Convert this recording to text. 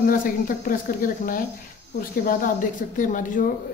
15 second तक press करके रखना है और उसके बाद आप देख सकते हैं हमारी जो